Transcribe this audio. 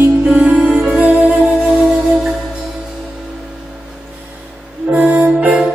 그대.